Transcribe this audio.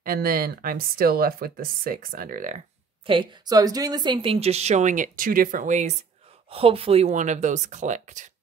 And then I'm still left with the 6 under there. Okay, so I was doing the same thing, just showing it two different ways. Hopefully one of those clicked.